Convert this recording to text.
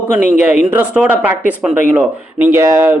நீங்கள் இன்ட்ரெஸ்டோட ப்ராக்டிஸ் பண்ணுறீங்களோ, நீங்கள்.